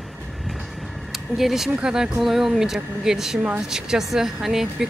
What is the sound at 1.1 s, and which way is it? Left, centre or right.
A woman's voice, centre.